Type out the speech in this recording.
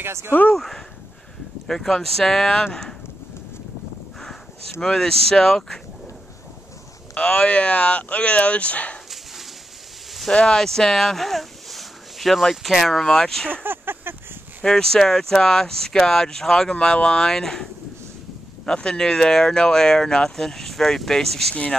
Woo! Here comes Sam. Smooth as silk. Oh yeah, look at those. Say hi, Sam. Hello. She doesn't like the camera much. Here's Sarah Tosk, just hogging my line. Nothing new there, no air, nothing. Just very basic skiing.